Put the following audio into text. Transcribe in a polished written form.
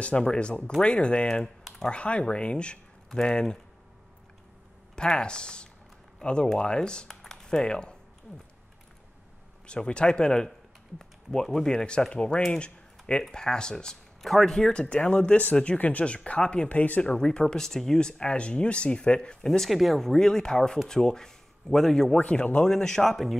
This number is greater than our high range, then pass, otherwise fail. So if we type in what would be an acceptable range, it passes. Card here to download this so that you can just copy and paste it or repurpose to use as you see fit. And this can be a really powerful tool, whether you're working alone in the shop and you